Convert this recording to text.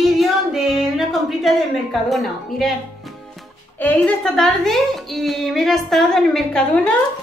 Vídeo de una comprita de Mercadona. Mirad, he ido esta tarde y me he gastado en el Mercadona.